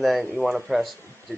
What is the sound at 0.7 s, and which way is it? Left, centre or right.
Speech, centre.